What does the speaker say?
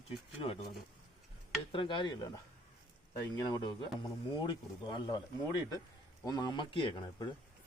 ചുറ്റിനുമായിട്ട് നടും. ഇത്രയും കാര്യമില്ല കേട്ടോ. ഇങ്ങനെ അങ്ങോട്ട് വെക്കുക. നമ്മൾ മൂടി കൊടുക്കുക നല്ലപോലെ. മൂടിയിട്ട് ഒന്ന് അമക്കിയേക്കണം എപ്പോഴും.